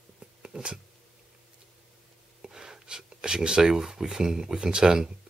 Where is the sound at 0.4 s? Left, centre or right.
Right.